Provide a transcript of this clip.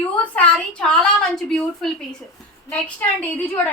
Pure sari, చాలా మంచి beautiful piece. Next అండి, ఇది చూడండి.